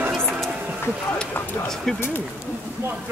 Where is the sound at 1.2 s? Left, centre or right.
Centre.